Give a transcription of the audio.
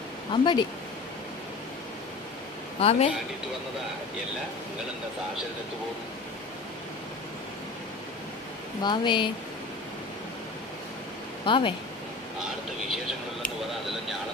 അമ്പടി വാവേ. കണ്ടിട്ട് വന്നതാ. എല്ലാ നിങ്ങളെന്താ സാക്ഷരതക്ക് പോകുന്നു? വാവേ വാവേ. ആടുത്ത വിശേഷങ്ങളെല്ലാം പറ, അതെല്ലാം ഞാളെ.